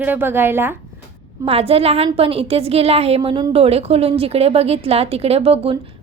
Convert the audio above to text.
बघायला. माझं लहानपण इथेच गेलं आहे, म्हणून डोळे खोलून जिकडे बघितला तिकडे बघून.